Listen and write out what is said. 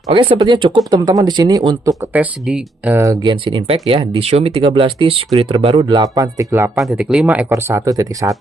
Oke, sepertinya cukup teman-teman di sini untuk tes di Genshin Impact ya di Xiaomi 13T security terbaru 8.8.5 ekor 1.1.